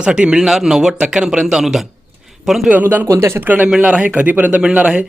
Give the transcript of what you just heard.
साठी मिळणार 90% अनुदान. परंतु हे अनुदान कोणत्या शेतकऱ्यांना मिळणार आहे, कधीपर्यंत मिळणार आहे?